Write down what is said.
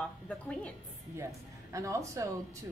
the queens. Yes, and also to